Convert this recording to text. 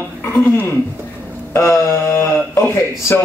Okay, so.